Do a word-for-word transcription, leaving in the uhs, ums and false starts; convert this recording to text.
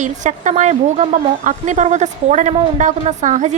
ശക്തമായ ഭൂകമ്പമോ അഗ്നിപർവ്വത സ്ഫോടനമോ ഉണ്ടാകുന്ന സാഹചര്യം.